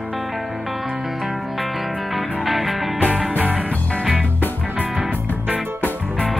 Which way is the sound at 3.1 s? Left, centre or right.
Right.